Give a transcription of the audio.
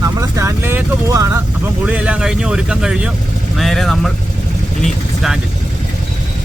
നമ്മൾ സ്റ്റാൻഡിലേക്ക് പോവാണ്. അപ്പം കുളിയെല്ലാം കഴിഞ്ഞു, ഒരുക്കം കഴിഞ്ഞു, നേരെ നമ്മൾ ഇനി സ്റ്റാൻഡിൽ.